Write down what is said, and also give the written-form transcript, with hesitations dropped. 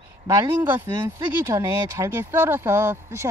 말린 것은 쓰기 전에 잘게 썰어서 쓰셔야.